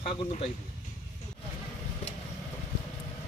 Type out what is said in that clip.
फागुन नं तइबु।